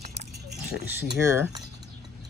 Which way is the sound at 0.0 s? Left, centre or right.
Centre.